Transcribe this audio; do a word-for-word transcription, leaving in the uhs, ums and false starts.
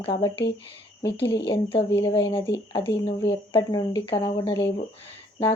కాబట్టి మిగిలి ఎంతో విలువైనది. అది నువ్వు ఎప్పటి నుండి కనుగొనలేవు. నాకు.